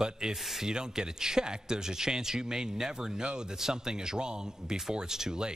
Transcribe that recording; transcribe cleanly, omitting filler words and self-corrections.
But if you don't get it checked, there's a chance you may never know that something is wrong before it's too late.